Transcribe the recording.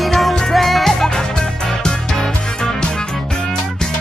No dread.